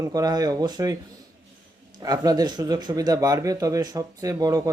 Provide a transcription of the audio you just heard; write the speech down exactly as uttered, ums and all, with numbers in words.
করা হয়, অবশ্যই আপনাদের সুযোগ সুবিধা বাড়বে। তবে সবচেয়ে বড় কথা।